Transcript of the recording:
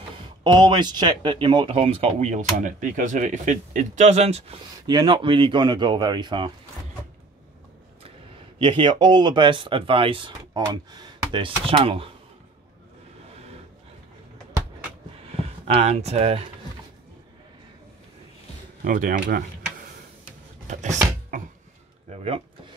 Always check that your motorhome's got wheels on it, because if it doesn't, you're not really going to go very far. You hear all the best advice on this channel. And oh dear, I'm going to put this, oh, there we go.